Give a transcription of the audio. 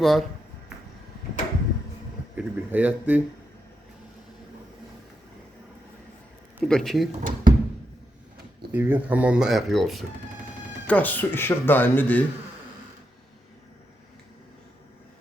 Var. Belə bir həyətdir. Bu da ki evin hamamına ayaq yolsu. Qaz, su, işıq daimidir.